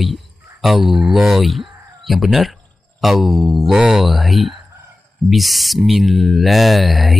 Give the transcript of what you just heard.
Allah. Yang benar Allahi. Bismillahi.